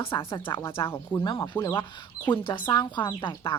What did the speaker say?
กษาสัจจะวาจาของคุณแม่หมอพูดเลยว่า คุณจะสร้างความแตกต่าง